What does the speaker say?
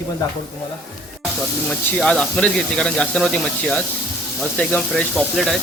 पण दाखवतो तुम्हाला. आपली मच्छी आज आतमध्येच घेतली, कारण जास्त नव्हती मच्छी आज. मस्त एकदम फ्रेश पॉपलेट आहे.